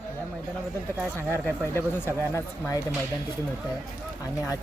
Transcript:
या मैदानाबद्दल तर काय सांगणार काय, पहिल्यापासून सगळ्यांनाच माहीत आहे मैदान किती मोठं आहे आणि आज.